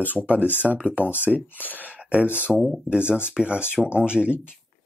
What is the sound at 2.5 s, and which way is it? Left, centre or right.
Speech, centre.